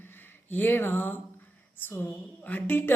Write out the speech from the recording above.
ஏன்னா so addict.